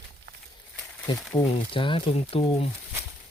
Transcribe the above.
เห็ดปุ่งจ้าตุมๆ